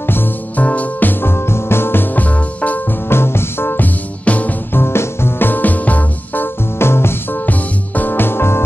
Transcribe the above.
(no speech)